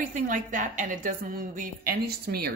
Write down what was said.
Everything like that, and it doesn't leave any smears.